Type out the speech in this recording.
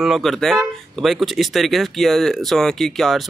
Unlock करते हैं। तो भाई कुछ इस तरीके से किया कि कार।